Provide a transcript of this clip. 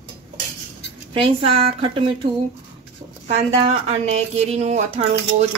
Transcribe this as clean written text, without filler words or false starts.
friends, આ ખટમીઠું કાંદા અને કેરીનું અથાણું બહુ જ